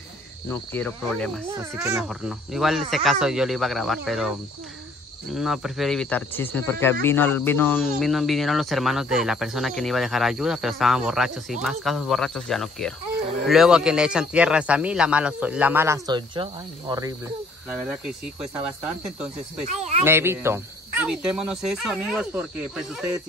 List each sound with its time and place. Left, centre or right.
0.5 s speech: centre
5.3 s speech: centre
17.6 s speech: centre
19.6 s speech: right
20.1 s speech: centre